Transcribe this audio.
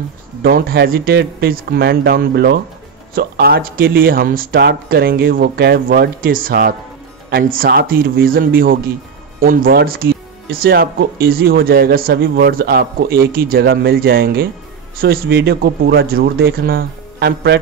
Don't hesitate, please comment down below. So आज के लिए हम स्टार्ट करेंगे वोकैब वर्ड के साथ एंड साथ ही रिवीजन भी होगी उन वर्ड्स की। इससे आपको इजी हो जाएगा, सभी वर्ड्स आपको एक ही जगह मिल जाएंगे। सो इस वीडियो को पूरा ज़रूर देखना। I am.